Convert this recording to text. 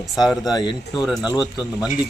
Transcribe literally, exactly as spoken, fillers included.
ಸಾವಿರದ ಎಂಟುನೂರ ನಲವತ್ತೊಂದು ಮಂದಿ.